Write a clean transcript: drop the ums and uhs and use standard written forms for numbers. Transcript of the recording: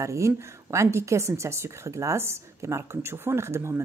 وعندي كاس نتاع sucre glace كما راكم تشوفوا نخدمهم.